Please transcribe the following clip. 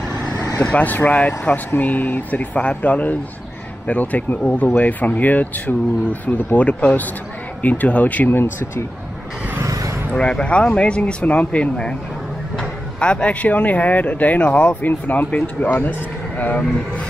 The bus ride cost me $35. That'll take me all the way from here to through the border post into Ho Chi Minh City. Alright, but how amazing is Phnom Penh, man? I've actually only had a day and a half in Phnom Penh, to be honest.